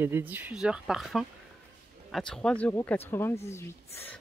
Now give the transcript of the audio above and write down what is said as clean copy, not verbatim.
Il y a des diffuseurs parfums à 3,98 €.